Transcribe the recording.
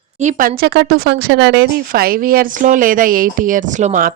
ఈ పంచకట్టు ఫంక్షన్ అనేది 5 ఇయర్స్లో లేదా 8 ఇయర్స్లో.